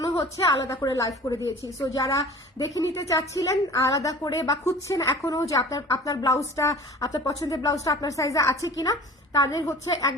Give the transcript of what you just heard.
হচ্ছে আলাদা করে লাইভ করে দিয়েছি। সো যারা দেখে নিতে চাচ্ছিলেন আলাদা করে বা খুঁজছেন এখনো যে আপনার আপনার ব্লাউজটা, আপনার পছন্দের ব্লাউজটা আপনার সাইজে আছে কিনা, তাদের হচ্ছে।